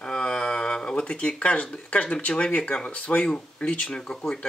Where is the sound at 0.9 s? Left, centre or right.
Left.